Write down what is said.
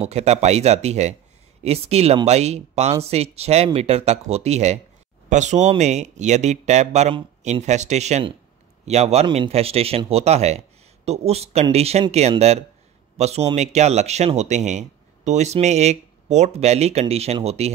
मुख्यतः पाई जाती है। इसकी लंबाई 5 से 6 मीटर तक होती है। पशुओं में यदि टैपवर्म इन्फेस्टेशन या वर्म इन्फेस्टेशन होता है तो उस कंडीशन के अंदर पशुओं में क्या लक्षण होते हैं, तो इसमें एक pot belly condition होती है।